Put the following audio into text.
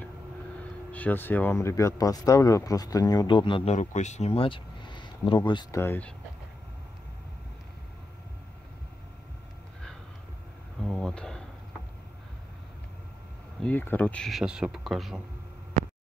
Сейчас я вам, ребят, поставлю. Просто неудобно одной рукой снимать, другой ставить. Вот. И, короче, сейчас все покажу.